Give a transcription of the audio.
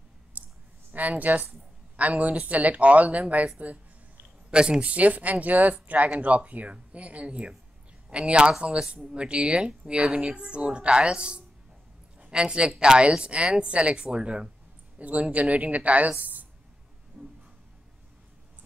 And just I'm going to select all of them by pressing shift and just drag and drop here, okay, and here. And you ask from this material where we need to store the tiles, and select tiles and select folder. It's going to generating the tiles.